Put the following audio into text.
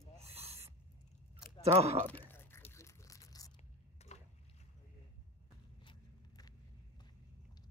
Stop.